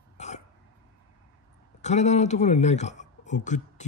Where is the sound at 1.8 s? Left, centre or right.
Centre.